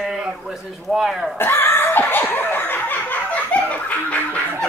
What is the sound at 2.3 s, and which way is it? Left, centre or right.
Snicker, left.